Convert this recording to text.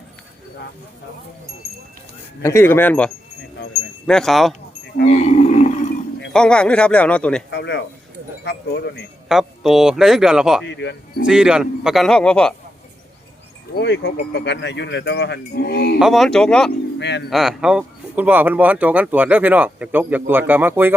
ทั้งที่ก็แม่นบ่ แม่ขาว ท้องว่างหรือทับแล้วเนาะตัวนี้ ทับแล้ว ทับโตตัวนี้ ทับโตได้จักเดือนแล้วพ่อ 4 เดือน 4 เดือน ประกันท้องบ่พ่อ โอ้ย เขาก็ประกันให้อยุ่นเลย แต่ว่าหัน เขาบ่ทันจกเนาะ แม่น เขาคุณพ่อเพิ่นบ่ทันจกกันตรวจเด้อพี่น้อง อยากจกอยากตรวจก็มาคุยกับ